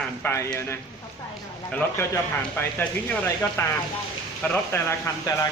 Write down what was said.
านไปนะ รถก็จะผ่านไปแต่ถึงอย่างไรก็ตาม รถแต่ละคันแต่ละ